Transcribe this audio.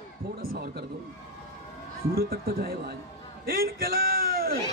थोड़ा सा और कर दो, सूरत तक तो जाए आवाज। इनकलाब।